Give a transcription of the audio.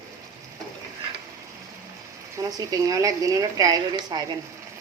মানে চিটিং হলে একদিন হলে ট্রাই গরি চাইবেন।